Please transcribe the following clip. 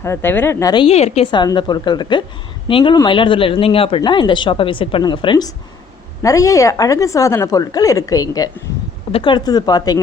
அதை தவிர நிறைய இயற்கை சார்ந்த பொருட்கள் இருக்குது. நீங்களும் மயிலாடுதுறையில் இருந்தீங்க அப்படின்னா இந்த ஷாப்பை விசிட் பண்ணுங்கள் ஃப்ரெண்ட்ஸ். நிறைய அழகு சாதன பொருட்கள் இருக்குது இங்கே. அதுக்கு அடுத்தது பார்த்தீங்க.